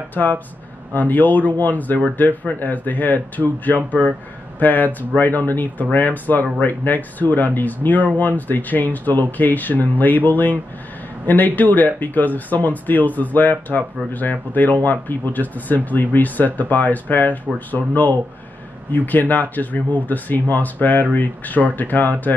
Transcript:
Laptops. On the older ones, they were different, as they had two jumper pads right underneath the RAM slot or right next to it. On these newer ones, they changed the location and labeling. And they do that because if someone steals his laptop, for example, they don't want people just to simply reset the BIOS password. So no, you cannot just remove the CMOS battery, short the contact.